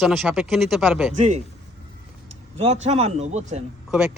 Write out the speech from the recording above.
আলোচনা সাপেক্ষে নিতে পারবে। জি, যত সামান্য, বুঝছেন। খুব একটা।